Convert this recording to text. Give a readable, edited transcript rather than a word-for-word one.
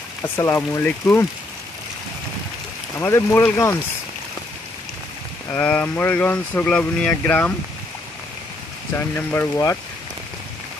আসসালামু আলাইকুম। আমাদের মোরেলগঞ্জ হোগলাবুনিয়া গ্রাম, 4 নম্বর ওয়ার্ড।